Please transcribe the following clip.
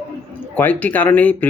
কয়েকটি কারণেই।